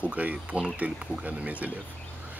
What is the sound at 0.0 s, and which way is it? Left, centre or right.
Speech, right.